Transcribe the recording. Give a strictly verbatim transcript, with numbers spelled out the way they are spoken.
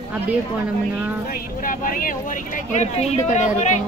அப்படியே போனோம்னா ஒரு பூண்டு கடை இருக்கும்.